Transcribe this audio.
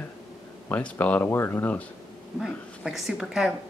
Might spell out a word, who knows? Might. Like super.